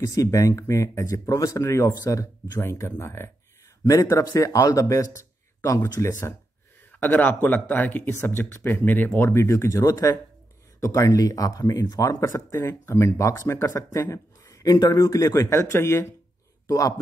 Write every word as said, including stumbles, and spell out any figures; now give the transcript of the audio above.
किसी बैंक में as a probationary officer join करना है। मेरी तरफ से all the best, congratulation. अगर आपको लगता है कि इस सब्जेक्ट पे मेरे और वीडियो की जरूरत है तो काइंडली आप हमें इन्फॉर्म कर सकते हैं, कमेंट बॉक्स में कर सकते हैं। इंटरव्यू के लिए कोई हेल्प चाहिए तो आप।